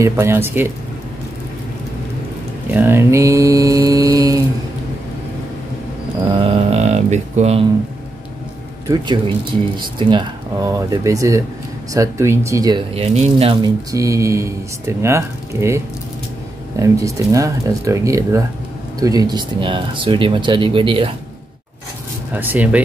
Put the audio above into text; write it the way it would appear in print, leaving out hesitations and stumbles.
Dia panjang sikit. Yang ni lebih kurang 7 inci setengah. Oh, dia beza 1 inci je. Yang ni 6 inci setengah. Okey, 6 inci setengah, dan satu lagi adalah 7 inci setengah. So dia macam adik-beradik lah. Hasil yang baik.